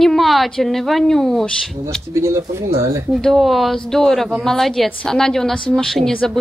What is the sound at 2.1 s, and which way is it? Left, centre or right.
Speech, right.